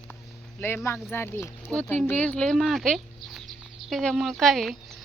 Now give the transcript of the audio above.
लय महाग झाली. कोथिंबीर लय महाग आहे, त्याच्यामुळं काय आहे.